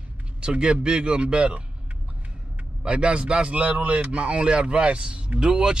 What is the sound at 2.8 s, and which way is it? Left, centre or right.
Speech, right.